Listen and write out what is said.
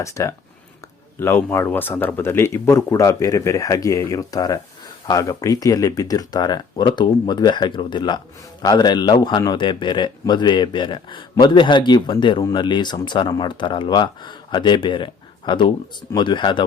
ಅಷ್ಟೇ. ಲವ್ ಮಾಡುವ ಸಂದರ್ಭದಲ್ಲಿ ಇಬ್ಬರು ಕೂಡ ಬೇರೆ ಬೇರೆ ಹಾಗೆಯೇ ಇರುತ್ತಾರೆ. ಆಗ ಪ್ರೀತಿಯಲ್ಲಿ ಬಿದ್ದಿರುತ್ತಾರೆ ಹೊರತು ಮದುವೆ ಆಗಿರುವುದಿಲ್ಲ. ಆದರೆ ಲವ್ ಅನ್ನೋದೇ ಬೇರೆ, ಮದುವೆಯೇ ಬೇರೆ. ಮದುವೆ ಆಗಿ ಒಂದೇ ರೂಮ್ನಲ್ಲಿ ಸಂಸಾರ ಮಾಡ್ತಾರಲ್ವಾ, ಅದೇ ಬೇರೆ. ಅದು ಮದುವೆ ಆದ.